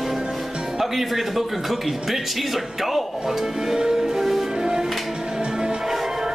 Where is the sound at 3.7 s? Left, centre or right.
Centre.